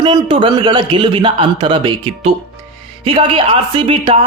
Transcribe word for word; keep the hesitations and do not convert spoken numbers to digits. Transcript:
ಹದಿನೆಂಟು ರನ್ಗಳ ಗೆಲುವಿನ ಅಂತರ ಬೇಕಿತ್ತು. ಹೀಗಾಗಿ R C B.